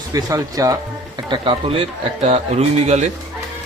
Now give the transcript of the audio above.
Special চা, একটা কাতলের, একটা রুই মৃগালের।